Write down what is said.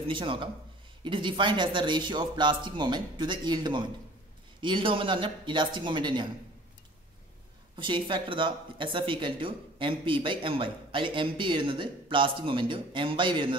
Definition നോക്കാം. It is defined as the ratio of plastic moment to the yield moment. Yield moment എന്ന് പറഞ്ഞാൽ elastic moment തന്നെയാണ്. അപ്പോൾ shape factor the SF equal to MP by MY. അതിൽ MP വരുന്നത് plastic മൊമെൻറ്റും MY വരുന്നത്.